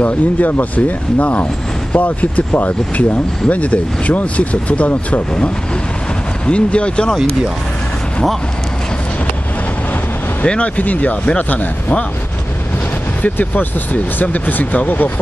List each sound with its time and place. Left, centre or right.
0.0 s speech: left
6.4 s speech: left
10.4 s speech: left
10.8 s speech: left
13.2 s speech: left